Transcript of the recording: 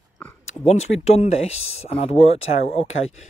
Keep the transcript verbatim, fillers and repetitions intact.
Once we'd done this and I'd worked out, okay,